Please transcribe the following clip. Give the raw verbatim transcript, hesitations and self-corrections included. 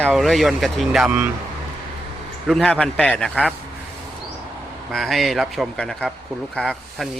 เอาเลื่อยยนต์กระทิงดำ รุ่น ห้าพันแปดร้อย นะครับ มาให้รับชมกันนะครับ คุณลูกค้าท่านนี้